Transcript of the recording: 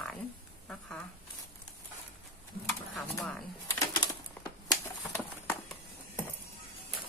านนะคะ มะขามหวาน